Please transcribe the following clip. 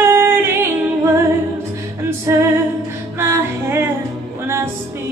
Hurting words and turn my head when I speak.